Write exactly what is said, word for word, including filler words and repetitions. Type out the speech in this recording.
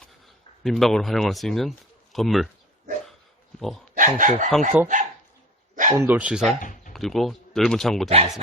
민박으로 활용할 수 있는 건물, 뭐 황토, 황토, 온돌 시설, 그리고 넓은 창고 등이 있습니다.